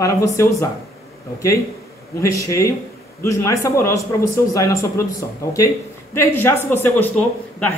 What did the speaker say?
Para você usar, tá ok? Um recheio dos mais saborosos para você usar aí na sua produção, tá ok? Desde já, se você gostou da